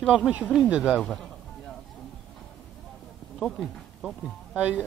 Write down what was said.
Je wel eens met je vrienden erover? Ja, soms. Toppie, toppie. Hey,